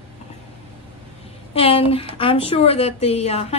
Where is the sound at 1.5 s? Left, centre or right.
Centre.